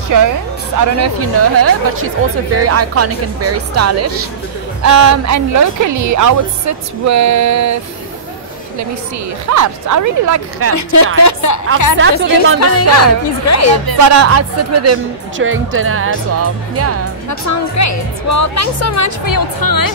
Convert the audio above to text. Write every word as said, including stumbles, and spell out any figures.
Jones. I don't know if you know her, but she's also very iconic and very stylish. Um, and locally, I would sit with, let me see, Gert. I really like Gert, guys. I've sat with him on the show. Up. He's great. But I, I'd sit with him during dinner as well. Yeah. That sounds great. Well, thanks so much for your time.